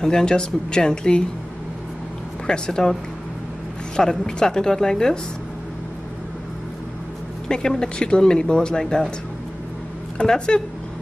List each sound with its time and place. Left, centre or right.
0.0 s speech: centre
2.4 s speech: centre
7.4 s speech: centre
10.1 s speech: centre